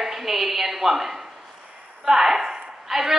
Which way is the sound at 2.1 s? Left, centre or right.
Centre.